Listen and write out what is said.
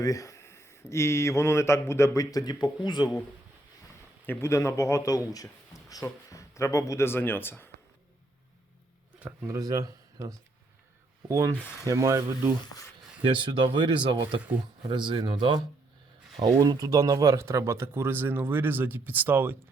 І воно не так буде бити тоді по кузову. І буде набагато лучше. Що треба буде зайнятися. Так, друзі, щас. Он, я маю в виду, я сюди вирізав отаку резину, да? А он туди наверх треба таку резину вирізати і підставити.